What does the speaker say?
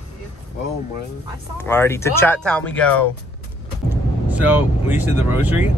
Oh, my. Alrighty, to Chattown we go. So we see the rosary.